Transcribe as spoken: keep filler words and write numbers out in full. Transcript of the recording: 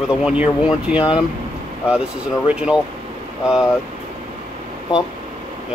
With a one-year warranty on them. Uh, this is an original uh, pump.